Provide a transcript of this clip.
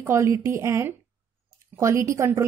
Quality and quality control.